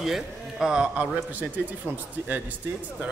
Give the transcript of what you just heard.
Here, our representative from the state.